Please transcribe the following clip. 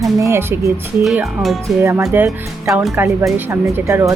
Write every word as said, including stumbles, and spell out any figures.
এখানে এসে গেছি যে আমাদের টাউন কালীবাড়ির সামনে যেটা রথ।